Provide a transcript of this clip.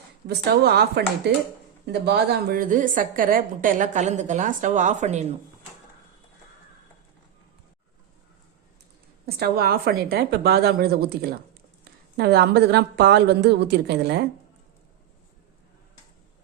இப்போ stove off பண்ணிவிட்டு இந்த பாதாம் விழுது, சர்க்கரை, முட்டை எல்லாம் கலந்துக்கலாம். ஸ்டவ் ஆஃப் பண்ணிடணும். ஸ்டவ் ஆஃப் பண்ணிட்டேன். இப்போ பாதாம் விழுதை ஊற்றிக்கலாம். நான் 50 கிராம் பால் வந்து ஊற்றிருக்கேன் இதில்.